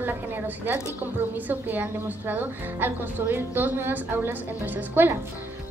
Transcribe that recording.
La generosidad y compromiso que han demostrado al construir dos nuevas aulas en nuestra escuela.